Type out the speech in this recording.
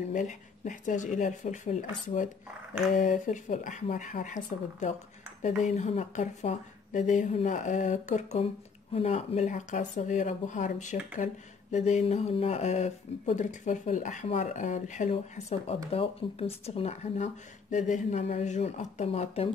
الملح. نحتاج إلى الفلفل الأسود، فلفل أحمر حار حسب الذوق. لدينا هنا قرفة، لدينا هنا كركم، هنا ملعقة صغيرة بهار مشكل، لدينا هنا بودرة الفلفل الأحمر الحلو حسب الذوق، ممكن الاستغناء عنها. لدينا هنا معجون الطماطم.